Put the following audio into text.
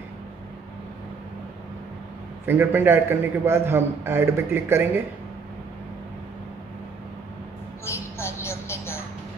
Fingerprint add करने के बाद हम ऐड पे क्लिक करेंगे।